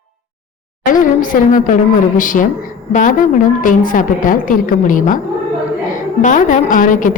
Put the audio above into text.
பலரும் சிரமப்படும் ஒரு விஷயம் பாதாமுடன் தேன் சாப்பிட்டால் தீர்க்க முடியுமா? பாதாம் ஆரோக்கியத்தை.